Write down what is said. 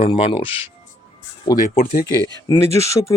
মানুষ। উদয়পুর থেকে নিজস্ব।